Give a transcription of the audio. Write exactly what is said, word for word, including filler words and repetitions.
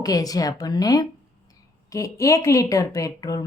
કહે છે આપણને કે એક લીટર પેટ્રોલ.